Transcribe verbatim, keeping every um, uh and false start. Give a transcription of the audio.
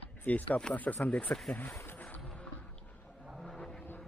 ये इसका आप कंस्ट्रक्शन देख सकते हैं।